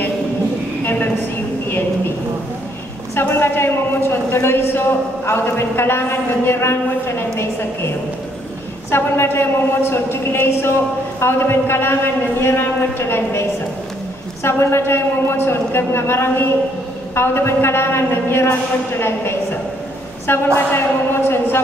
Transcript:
MMCUPNP. Sapwellimatail mwomwohdiso en Doloiso, audepen kalahngan me mie rahnwet tala 51. Sapwellimatail mwomwohdiso en Tikileiso, audepen kalahngan me mie rahnwet tala 50. Sapwellimatail mwomwohdiso en Kapingamarangi, audepen kalahngan me mie rahnwet tala 50. Sapwellimatail mwomwohdiso en